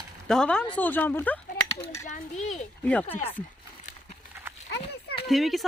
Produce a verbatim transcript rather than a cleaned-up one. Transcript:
Daha var mı solucan burada? Solucan değil. İyi yaptın kızım. Anne sen Demek ki.